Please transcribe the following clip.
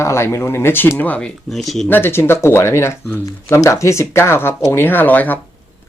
อะไรไม่รู้เนี่ยเนื้อชินหรือเปล่าพี่ เนื้อชิน น่าจะชินตะกั่วนะพี่นะ อืม ลำดับที่19ครับ องค์นี้500ครับ